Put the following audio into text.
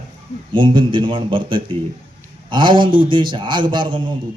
ಮುಂದಿನ ದಿನಮಾನ ಬರ್ತೈತಿ. ಆ ಒಂದು ಉದ್ದೇಶ ಆಗಬಾರ್ದು ಅನ್ನೋ ಒಂದು.